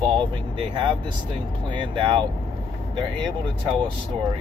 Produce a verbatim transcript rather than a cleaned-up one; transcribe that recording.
Evolving. They have this thing planned out. They're able to tell a story.